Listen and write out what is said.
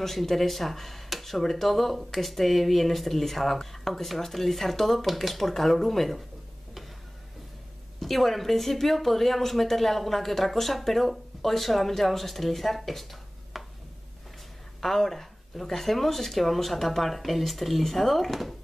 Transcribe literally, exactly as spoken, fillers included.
Nos interesa sobre todo que esté bien esterilizada, aunque se va a esterilizar todo porque es por calor húmedo. Y bueno, en principio podríamos meterle alguna que otra cosa, pero hoy solamente vamos a esterilizar esto. Ahora lo que hacemos es que vamos a tapar el esterilizador.